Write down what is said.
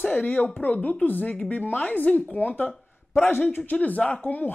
Seria o produto Zigbee mais em conta para a gente utilizar como